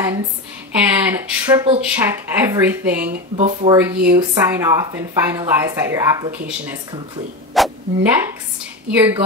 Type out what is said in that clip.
And triple check everything before you sign off and finalize that your application is complete. Next, you're